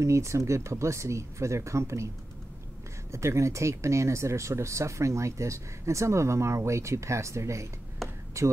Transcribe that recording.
Need some good publicity for their company, that they're going to take bananas that are sort of suffering like this, and some of them are way too past their date, to